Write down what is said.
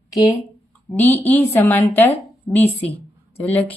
કે ડીઈ સમાંતર બીસી. તો લખીએ.